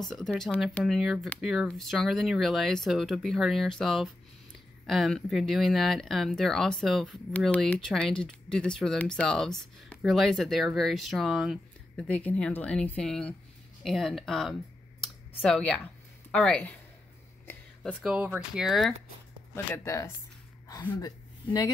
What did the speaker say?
They're telling their feminine, you're stronger than you realize, so don't be hard on yourself if you're doing that. They're also really trying to do this for themselves. Realize that they are very strong, that they can handle anything. And so, yeah. All right. Let's go over here. Look at this.